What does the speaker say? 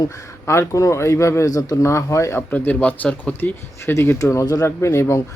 আর কোনো এইভাবে যাতে না হয় আপনাদের বাচ্চার ক্ষতি, সেদিকে একটু নজর রাখবেন এবং।